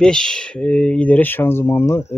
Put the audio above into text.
5 ileri şanzımanlı.